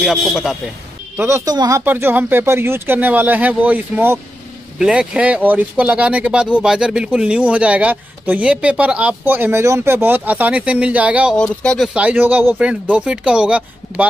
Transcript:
भी आपको बताते हैं। तो दोस्तों वहाँ पर जो हम पेपर यूज करने वाले हैं वो स्मोक ब्लैक है और इसको लगाने के बाद वो वाइजर बिल्कुल न्यू हो जाएगा। तो ये पेपर आपको अमेज़न पे बहुत आसानी से मिल जाएगा और उसका जो साइज होगा वो फ्रेंड्स 2 फीट का होगा,